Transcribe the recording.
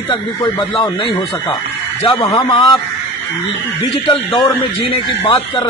तक भी कोई बदलाव नहीं हो सका। जब हम आप डिजिटल दौर में जीने की बात कर